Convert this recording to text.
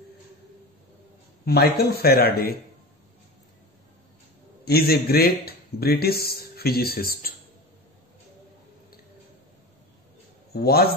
Michael Faraday is a great British physicist. Was